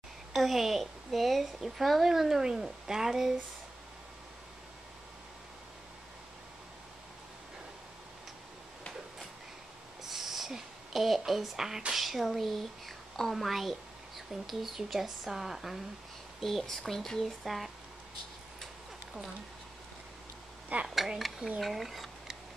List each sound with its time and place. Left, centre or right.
0.3 s a woman's voice: centre
10.0 s a sound: centre
11.9 s a woman's voice: centre
16.3 s speech: centre
20.7 s speech: right
21.2 s speech: centre